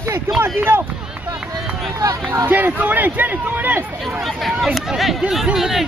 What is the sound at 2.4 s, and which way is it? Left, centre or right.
Speech, right.